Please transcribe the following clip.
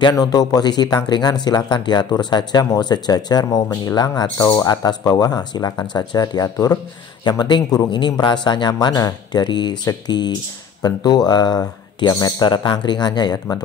Dan untuk posisi tangkringan silahkan diatur saja, mau sejajar, mau menyilang atau atas bawah, silahkan saja diatur. Yang penting burung ini merasa nyaman dari segi bentuk diameter tangkringannya ya teman-teman.